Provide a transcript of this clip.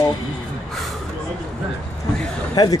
Had the